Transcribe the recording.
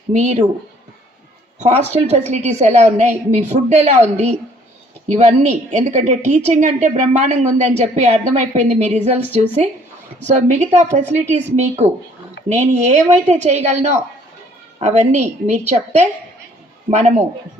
మీరు hostel facilities ఎలా ఉన్నాయి, మీ ఫుడ్ ఎలా ఉంది, ఇవన్నీ. ఎందుకంటే టీచింగ్ అంటే బ్రహ్మాండంగా ఉందని చెప్పి అర్థమైపోయింది మీ రిజల్ట్స్ చూసి. సో మిగతా ఫెసిలిటీస్ మీకు నేను ఏమైతే చేయగలనో అవన్నీ మీరు చెప్తే మనము.